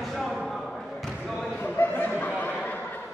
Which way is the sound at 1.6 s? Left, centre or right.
Left.